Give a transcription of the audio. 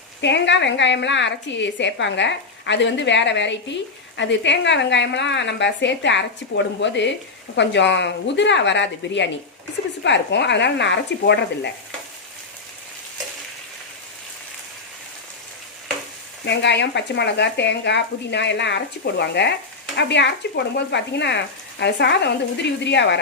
தேங்காய் வெங்காயம்லாம் அரைச்சி சேர்ப்பாங்க. அது வந்து வேறு வெரைட்டி. அது தேங்காய் வெங்காயம்லாம் நம்ம சேர்த்து அரைச்சி போடும்போது கொஞ்சம் உதிரா வராது, பிரியாணி பிசு பிசுப்பாக இருக்கும். அதனால் நான் அரைச்சி போடுறதில்ல. வெங்காயம், பச்சை மிளகா, தேங்காய், புதினா எல்லாம் அரைச்சி போடுவாங்க. அப்படி அரைச்சி போடும்போது பார்த்தீங்கன்னா அது சாதம் வந்து உதிரி உதிரியாக வர.